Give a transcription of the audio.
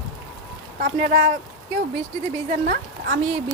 তো আপনারা কেউ বৃষ্টিতে ভিজেন না, আমি।